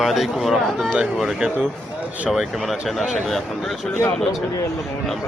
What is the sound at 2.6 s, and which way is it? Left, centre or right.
Speech, centre.